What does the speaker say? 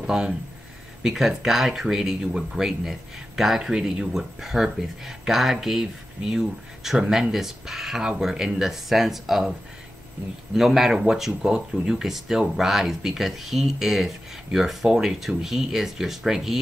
Alone. Because God created you with greatness. God created you with purpose. God gave you tremendous power in the sense of no matter what you go through, you can still rise because He is your fortitude. He is your strength. He